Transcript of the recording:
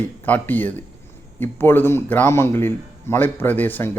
காட்டியது. இப்பொழுதும் கிராமங்களில் மலைப்பிரதேசங்கள்.